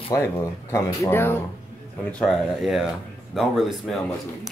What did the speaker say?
Flavor coming from. Let me try it. Yeah. Don't really smell much.